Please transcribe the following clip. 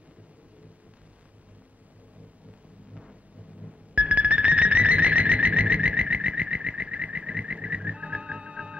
(no speech)